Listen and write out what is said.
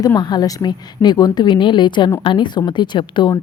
మహాలక్ష్మి, నీ గొంతు వినే లేచాను అని సుమతి చెప్తూ ఉంటుంది.